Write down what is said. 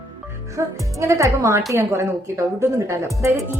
ഇങ്ങനത്തെ ടൈപ്പ് മാട്ടി ഞാൻ കുറെ നോക്കിട്ടോ, ഇവിടെ ഒന്നും കിട്ടാനില്ല. അതായത് ഈ